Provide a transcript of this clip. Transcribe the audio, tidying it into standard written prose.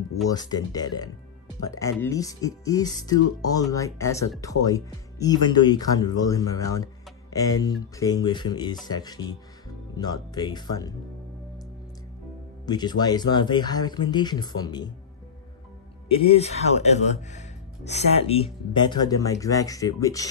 Worse than Dead End. But at least it is still alright as a toy, even though you can't roll him around, and playing with him is actually not very fun. Which is why it's not a very high recommendation for me. It is, however, sadly better than my Dragstrip, which